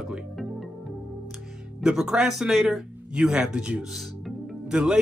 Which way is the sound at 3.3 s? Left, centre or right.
Right.